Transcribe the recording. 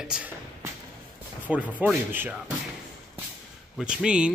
The 4440 in the shop, which means